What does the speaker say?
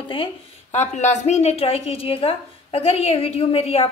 होते हैं। आप लाजमी इन्हें ट्राई कीजिएगा। अगर ये वीडियो मेरी आप।